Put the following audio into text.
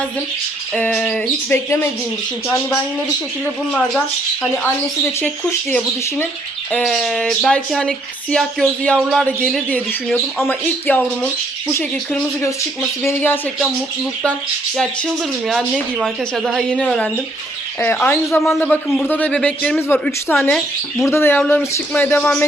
Hiç beklemediğimdi çünkü hani ben yine bir şekilde bunlardan hani annesi de çek kuş diye bu dişinin belki hani siyah gözlü yavrular da gelir diye düşünüyordum ama ilk yavrumun bu şekilde kırmızı göz çıkması beni gerçekten mutluluktan ya çıldırdım ya, ne diyeyim arkadaşlar, daha yeni öğrendim. Aynı zamanda bakın burada da bebeklerimiz var 3 tane. Burada da yavrularımız çıkmaya devam.